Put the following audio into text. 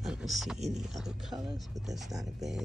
I don't see any other colors, but that's not a bad